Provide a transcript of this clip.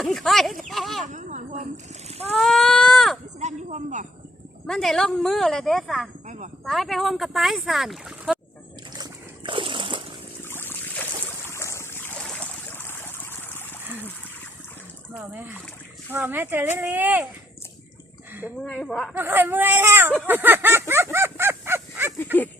ค่อยแท้ โอ้ สิดำอยู่ห่มบ่ มันได้ลงมือแล้วเด้ซะ ไปบ่ ไป ไปห่มกับไปสั่น บอกแม่ บอกแม่เจลิลี่ จะเมื่อยบ่ ค่อยเมื่อยแล้ว